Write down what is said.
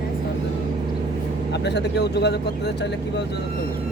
আপনার সাথে কেউ যোগাযোগ করতে চাইলে কিভাবে যোগাযোগ করবে?